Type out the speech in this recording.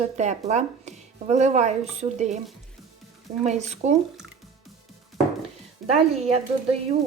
Тепла. Виливаю сюди в миску. Далі я додаю.